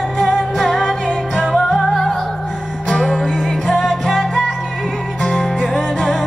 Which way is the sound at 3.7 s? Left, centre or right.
Centre.